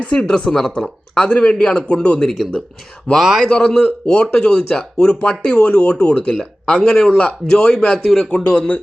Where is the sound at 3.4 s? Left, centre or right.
Left.